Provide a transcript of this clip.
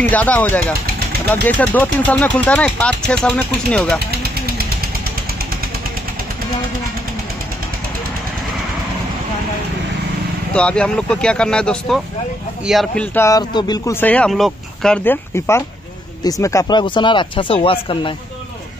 ज़्यादा हो जाएगा, मतलब जैसे 2-3 साल में खुलता है ना, 5-6 साल में कुछ नहीं होगा। तो अभी हम लोग को क्या करना है दोस्तों, एयर फिल्टर तो बिल्कुल सही है, हम लोग कर दे रिपेयर। तो इसमें कपड़ा घुसाना और अच्छा से वॉश करना है।